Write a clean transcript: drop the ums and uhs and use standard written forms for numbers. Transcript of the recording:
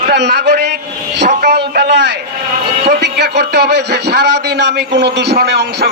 নাগরিক সকাল বেলায় প্রতিজ্ঞা করতে হবে যে সারাদিন আমি কোনো দূষণে অংশ।